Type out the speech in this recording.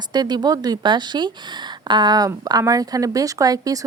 দিব দুই পাশেই। আমার এখানে বেশ কয়েক পিস।